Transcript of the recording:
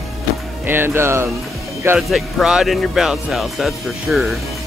And you got to take pride in your bounce house, that's for sure.